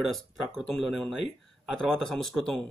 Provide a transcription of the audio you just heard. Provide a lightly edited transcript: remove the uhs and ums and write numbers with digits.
కూడా ప్రాకృతంలోనే ఉన్నాయి. ఆ తర్వాత సంస్కృతం.